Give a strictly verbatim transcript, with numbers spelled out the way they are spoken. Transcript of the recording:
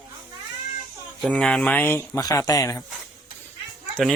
เป็นงานไม้มะค่าแต้นะครับ ตัวนี้